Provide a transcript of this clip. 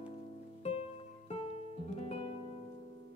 (no speech)